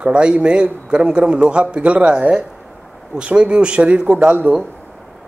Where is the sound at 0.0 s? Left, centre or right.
Right.